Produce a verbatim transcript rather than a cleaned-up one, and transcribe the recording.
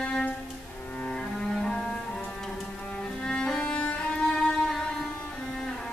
(no speech)